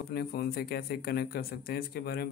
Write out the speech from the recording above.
अपने फ़ोन से कैसे कनेक्ट कर सकते हैं इसके बारे में।